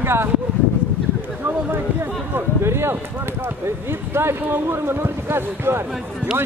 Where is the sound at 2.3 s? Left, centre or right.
Right.